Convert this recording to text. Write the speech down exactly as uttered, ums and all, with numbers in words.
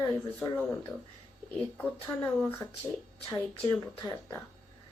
입은 솔로몬도 이 꽃 하나와 같이 잘 입지는 못하였다.